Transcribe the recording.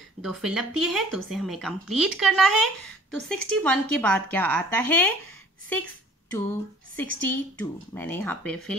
दो फिलअप दिए हैं तो उसे हमें कंप्लीट करना है। तो 61 के बाद क्या आता है? 6 2 62। मैंने यहाँ पे फिल